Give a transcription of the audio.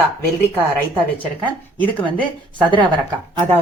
வெள்ளரிக்காய் ரைத்தா வச்சிருக்கேன். இதுக்கு வந்து சதுர அவரைக்காய், அதாவது